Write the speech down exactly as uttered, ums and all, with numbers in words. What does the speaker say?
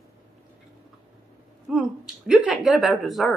Mm, you can't get a better dessert.